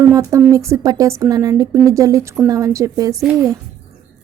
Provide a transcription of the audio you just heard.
మొత్తం మిక్సీ పట్టేసుకున్నానండి, పిండి జల్లించుకుందామని చెప్పేసి.